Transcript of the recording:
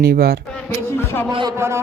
শনিবার। বেশি সময়।